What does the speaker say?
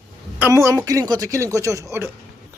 আম্মু আম্মু কিলিং করছে, কিলিং করছে, ওঠো।